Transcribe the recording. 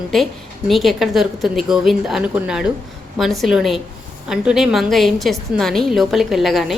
ఉంటే నీకెక్కడ దొరుకుతుంది గోవింద్ అనుకున్నాడు మనసులోనే. అంటూనే మంగ ఏం చేస్తుందా అని లోపలికి వెళ్ళగానే.